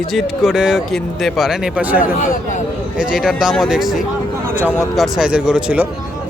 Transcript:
Visit করে কিনতে পারেন। এপাশে কিন্তু এই যে এটার দামও দেখছি, চমৎকার সাইজের গরু ছিল।